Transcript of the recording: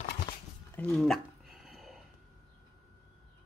No.